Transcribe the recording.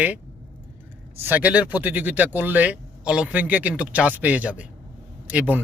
সাইকেলের প্রতিযোগিতা করলে অলিম্পিকে কিন্তু চান্স পেয়ে যাবে এই বোন।